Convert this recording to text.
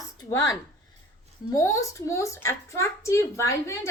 One most most attractive, vibrant.